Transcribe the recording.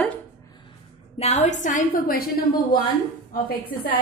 Now it's time for question number 1 of exercise.